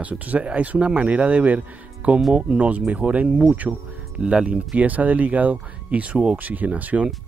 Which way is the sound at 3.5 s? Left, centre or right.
Right.